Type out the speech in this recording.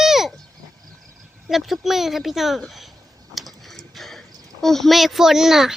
รับทุกมื้อค่ะพี่น้อง โอ้ เมฆฝนน่ะ